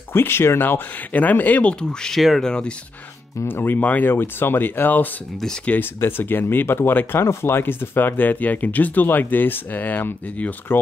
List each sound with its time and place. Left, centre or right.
0.1 s speech: left; by 2.7 s centre
3.4 s speech: left